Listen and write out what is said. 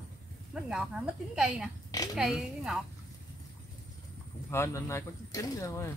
Mít ngọt hả? Mít chín cây nè, chín cây cái ngọt. Cũng hên anh nay có chín chín thôi.